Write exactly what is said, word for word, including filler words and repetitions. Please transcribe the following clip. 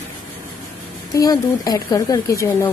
तो यहाँ दूध ऐड कर करके जो है ना।